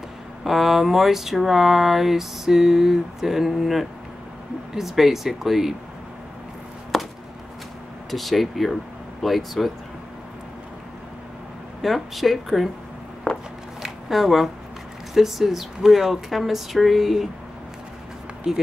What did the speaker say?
Moisturize, soothe, and it's basically to shape your legs with. Yeah, shave cream. Oh well. This is Real Chemistry. You can